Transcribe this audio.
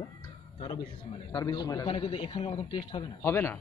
তারও বেশি সময় লাগে। তার বেশি সময় লাগে। ওখানে কিন্তু এখানকার মতন টেস্ট হবে না। হবে না।